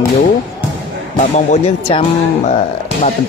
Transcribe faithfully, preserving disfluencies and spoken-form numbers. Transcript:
យូរបាទបងប្អូនយើងចាំបាទ។